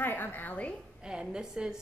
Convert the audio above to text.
Hi, I'm Allie. And this is